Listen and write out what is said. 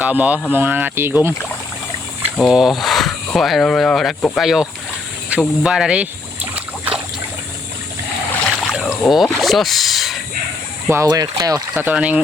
Kamo, among nangatigom. Oh, kuha dagko kayo. Sugba na ri. Oh, sos. Wow, work tayo. Sa to na ning.